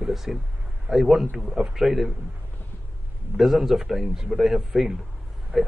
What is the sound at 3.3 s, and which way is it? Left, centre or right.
Speech, centre.